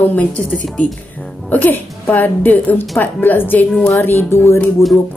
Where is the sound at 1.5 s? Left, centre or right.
Left.